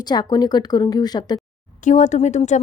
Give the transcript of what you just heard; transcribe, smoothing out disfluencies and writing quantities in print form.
चाकूने cut करून घेऊ शकता किंवा तुम्ही तुमच्या.